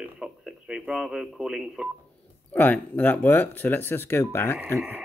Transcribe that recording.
Fox X-ray Bravo calling for... Right, well, that worked. So let's just go back and...